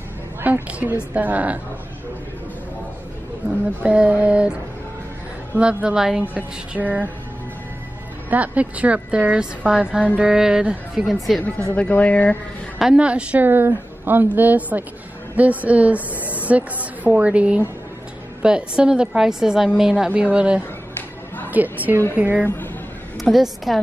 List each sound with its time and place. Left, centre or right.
0.4 s a woman's voice: centre
3.8 s a woman's voice: centre
5.6 s a woman's voice: centre
6.3 s a woman's voice: right
8.3 s a woman's voice: centre
11.1 s a woman's voice: centre
11.7 s speech: centre
12.7 s a woman's voice: centre
13.5 s a woman's voice: right
16.2 s a sound: left
17.0 s a woman's voice: centre
22.4 s speech: left
23.3 s a woman's voice: centre